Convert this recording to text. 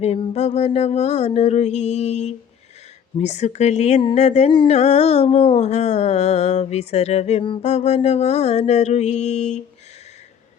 ವಿಸರವೆಂಬವನವಾನುರುಹಿ. ಮಿಸುಕಲಿ ಎನ್ನದೆನ್ನ ಮೋಹ ವಿಸರವೆಂಬವನವಾನರುಹಿ.